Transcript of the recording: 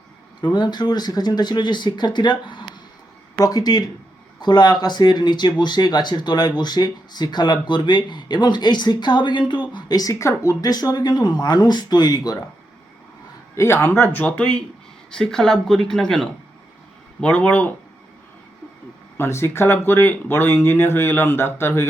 রবীন্দ্রনাথ ঠাকুরের শিক্ষা চিন্তা ছিল যে শিক্ষার্থীরা প্রকৃতির খোলা আকাশের নিচে বসে, গাছের তলায় বসে শিক্ষা লাভ করবে এবং এই শিক্ষা হবে কিন্তু, এই শিক্ষার উদ্দেশ্য হবে কিন্তু মানুষ তৈরি করা। এই আমরা যতই শিক্ষা লাভ করি না কেন, বড় বড় মানে শিক্ষা লাভ করে বড় ইঞ্জিনিয়ার হয়ে গেলাম, ডাক্তার হয়ে।